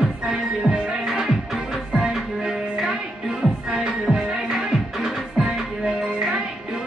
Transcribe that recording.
Stanky leg, do the stanky leg, do the stanky leg, do the stanky leg.